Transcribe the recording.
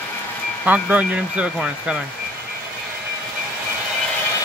Honk drone Union Pacific horn is coming.